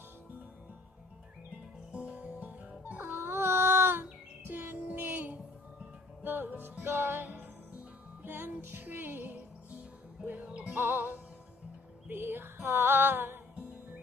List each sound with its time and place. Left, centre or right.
1.9 s music: right
10.2 s music: right
10.7 s music: right
12.6 s female singing: right